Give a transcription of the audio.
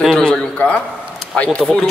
Retrovisor de um carro. Aí Puta, vou pedir.